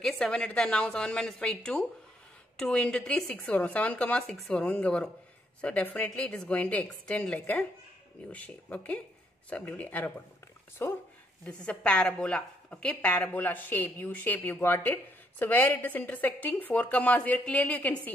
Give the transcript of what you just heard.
Okay, 7 எடுத்தா என்ன ஆகும்? 7 minus 5 2, 2 into 3 6 வரும். 7 comma 6 வரும், இங்கே வரும். So definitely it is going to extend like a U shape. Okay, so அப்படி இப்படி arrow போட்டு போட்டுக்கலாம். So this is a parabola. Okay, parabola shape, U shape, you got it. So where it is intersecting 4 comma 0, clearly you can see.